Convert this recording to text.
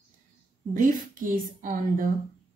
Brief Kiss on the.